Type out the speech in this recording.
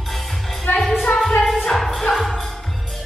Gleich geschafft, gleich geschafft. Komm.